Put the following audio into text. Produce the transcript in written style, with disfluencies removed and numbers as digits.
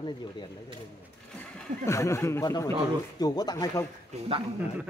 Nên nhiều tiền đấy cho nên quan trọng là chủ có tặng hay không. Chủ tặng.